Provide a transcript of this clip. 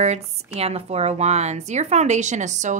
And the Four of Wands. Your foundation is so